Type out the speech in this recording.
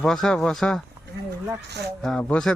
বসো বসো, হ্যাঁ বসে।